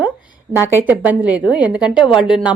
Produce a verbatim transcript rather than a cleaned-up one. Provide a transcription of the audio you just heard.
నాకైతే ఇబ్బంది లేదు, ఎందుకంటే వాళ్ళు నా.